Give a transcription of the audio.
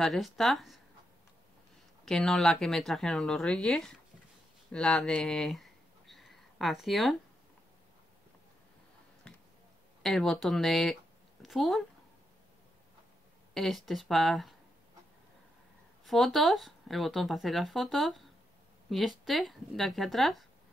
Esta, que no la que me trajeron los reyes, la de acción, el botón de zoom, este es para fotos, el botón para hacer las fotos, y este de aquí atrás.